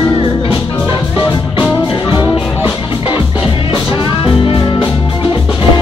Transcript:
(no speech)